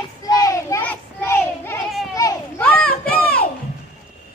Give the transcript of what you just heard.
Play, next play, next play. Go play!